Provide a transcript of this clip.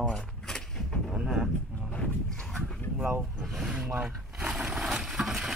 Rồi. Hả? Không lâu, không mau.